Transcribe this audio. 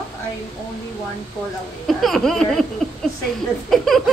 I'm only one call away. I'll be there to save the day.